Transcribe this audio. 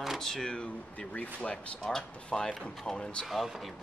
On to the reflex arc, the five components of a